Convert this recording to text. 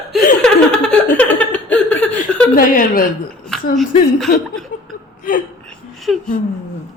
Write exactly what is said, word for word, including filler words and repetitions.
ನಗಾಡ್ಬಾರ್ದು ಸುಮ್ಮನೆ.